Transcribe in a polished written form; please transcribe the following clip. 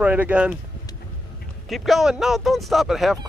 Right again. Keep going. No, don't stop at half.